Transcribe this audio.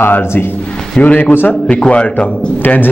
यो रहेको छ required term.